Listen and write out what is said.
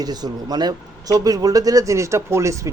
চলবো, মানে 24 ভোল্টে দিলে জিনিসটা ফুল স্পিড।